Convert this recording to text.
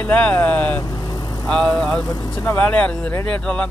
இல்லை, அது கொஞ்சம் சின்ன வேலையாக இருக்குது. ரேடியேட்டர்லாம்.